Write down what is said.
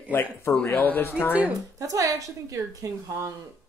Like, for real this time. Me too. That's why I actually think your King Kong